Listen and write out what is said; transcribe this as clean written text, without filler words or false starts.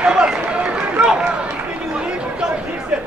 Bas. Ik speel die hoe ik kan hier zetten.